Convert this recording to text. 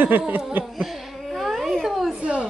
Hi, Große.